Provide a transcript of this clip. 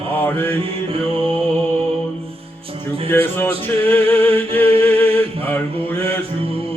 아뢰이면 주께서 친히 날 구해.